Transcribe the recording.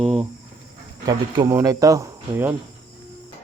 Kabit ko muna ito. So yun.